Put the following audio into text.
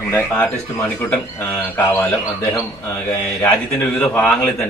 നമ്മുടെ ആർട്ടിസ്റ്റ് മണിക്കുട്ടൻ കാവാലം, അദ്ദേഹം രാജ്യത്തിന്റെ വിവിധ ഭാഗങ്ങളിൽ തന്നെ.